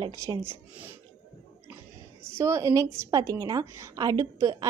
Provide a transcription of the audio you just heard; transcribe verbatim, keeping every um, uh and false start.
Collections. So next பார்த்திங்கன்னா அடுப்பு.